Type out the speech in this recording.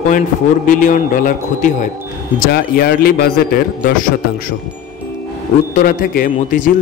4 billion dollar ক্ষতি হয়, যা ইয়ারলি বাজেটের 10%। উত্তরা থেকে মতিঝিল।